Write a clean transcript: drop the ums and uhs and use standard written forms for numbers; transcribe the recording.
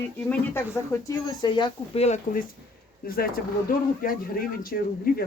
І мені так захотілося, я купила колись, не знаю, це було дорого, 5 гривень чи рублів. Я